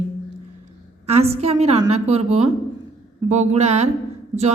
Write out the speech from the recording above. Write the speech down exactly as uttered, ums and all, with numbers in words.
আজকে আমি রান্না করব বগুড়ার।